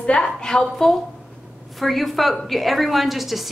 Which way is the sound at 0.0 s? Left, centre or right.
Left.